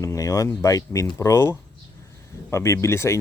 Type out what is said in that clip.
Ngayon, Vitamin Pro. Mabibili sa inyo.